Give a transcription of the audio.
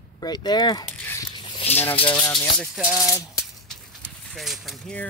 Right there. And then I'll go around the other side. Show you from here.